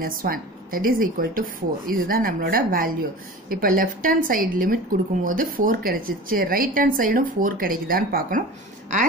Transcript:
1, that is equal to 4. இதுதான் நம்மளோட value. இப்போ left hand side limit கொடுக்கும்போது 4 கிடைச்சிருச்சு. ரைட் ஹேண்ட் சைடும் 4 கிடைக்குதான்னு பார்க்கணும்.